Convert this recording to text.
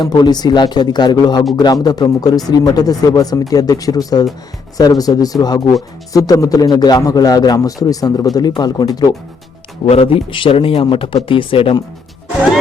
Police ಇಲಾಖೆ ಅಧಿಕಾರಿಗಳು ಹಾಗೂ ಗ್ರಾಮದ ಪ್ರಮುಖರು, ಶ್ರೀ ಮಠದ ಸೇವಾ ಸಮಿತಿ ಅಧ್ಯಕ್ಷರು, ಸರ್ವ ಸದಸ್ಯರು ಹಾಗೂ ಸುತ್ತಮುತ್ತಲಿನ ಗ್ರಾಮಗಳ ಗ್ರಾಮಸ್ಥರು ಈ ಸಂದರ್ಭದಲ್ಲಿ ಪಾಲ್ಗೊಂಡಿದ್ದರು. ವರದಿ ಶರಣಯ್ಯ ಮಠಪತಿ, ಸೇಡಂ.